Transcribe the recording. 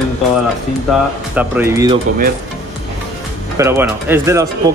En toda la cinta está prohibido comer. Pero bueno, es de los pocos.